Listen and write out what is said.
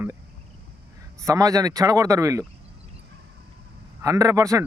సమాజాన్ని చెడగొడతారు వీళ్ళు 100%.